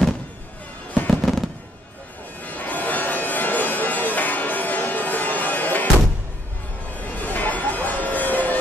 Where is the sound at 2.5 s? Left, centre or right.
Left.